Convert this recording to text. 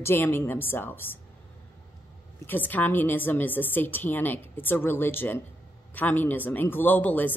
Damning themselves. Because communism is a satanic, it's a religion, communism and globalism.